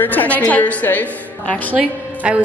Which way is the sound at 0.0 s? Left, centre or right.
Left.